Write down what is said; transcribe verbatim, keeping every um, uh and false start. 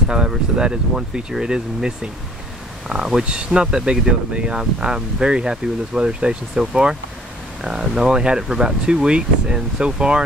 However, so that is one feature it is missing, uh, which is not that big a deal to me. I'm, I'm very happy with this weather station so far. Uh, I've only had it for about two weeks, and so far